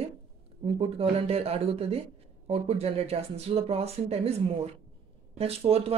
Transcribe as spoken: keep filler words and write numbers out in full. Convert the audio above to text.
Input కావాలంటే అడుగుతుంది, output generate చేస్తుంది. So the processing time is more. Next, fourth one.